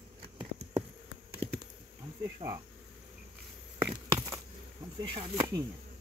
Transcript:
Vamos fechar. Vamos fechar a bichinha.